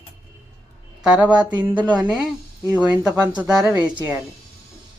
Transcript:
తర్వాత ఇందులోనే ఇదిగో ఇంత పంచదార వేసేయాలి.